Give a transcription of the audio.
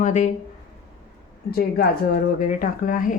मध्ये जे गाजर वगैरे टाकलं आहे.